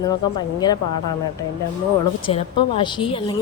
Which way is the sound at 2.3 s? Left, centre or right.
Centre.